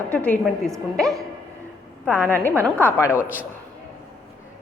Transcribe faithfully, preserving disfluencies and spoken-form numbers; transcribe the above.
Correct treatment తీసుకుంటే ప్రాణాన్ని మనం కాపాడవచ్చు.